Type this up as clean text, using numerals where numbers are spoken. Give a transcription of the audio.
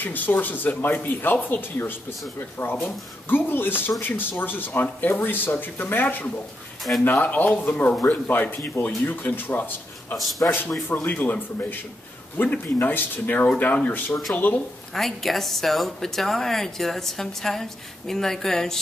Sources that might be helpful to your specific problem, Google is searching sources on every subject imaginable, and not all of them are written by people you can trust, especially for legal information. Wouldn't it be nice to narrow down your search a little? I guess so, but don't I do that sometimes? I mean, like when I'm